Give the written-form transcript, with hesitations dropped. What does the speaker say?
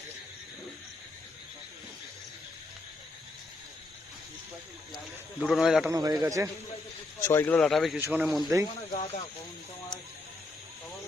দুটো নয় লাটানো হয়ে গেছে, 6 কিলো লাটাবে কিছুক্ষণের মধ্যেই।